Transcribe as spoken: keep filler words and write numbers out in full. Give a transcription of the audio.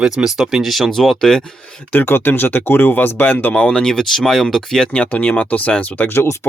Powiedzmy sto pięćdziesiąt złotych, tylko tym, że te kury u was będą, a one nie wytrzymają do kwietnia, to nie ma to sensu. Także uspokojcie.